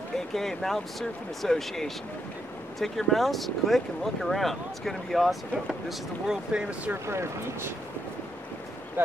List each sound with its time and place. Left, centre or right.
0.3 s speech: centre
7.1 s speech: right
9.0 s speech: right